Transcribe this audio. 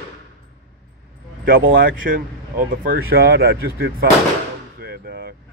Double action on the first shot. I just did 5 rounds and